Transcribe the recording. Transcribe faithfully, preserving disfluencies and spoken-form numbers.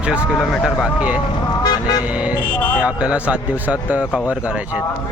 पंचवीस किलोमीटर बाकी आहे आणि ते आपल्याला सात दिवसात कव्हर करायचे आहेत.